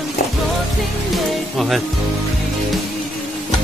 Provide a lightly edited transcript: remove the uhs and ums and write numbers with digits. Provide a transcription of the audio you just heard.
Aw hei.